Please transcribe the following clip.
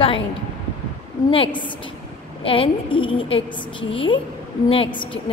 Kind. Next, NEXT, next.